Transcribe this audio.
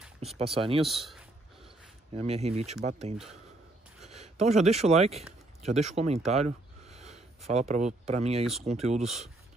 Os passarinhos e a minha rinite batendo. Então já deixa o like, já deixa o comentário, fala pra mim aí os conteúdos.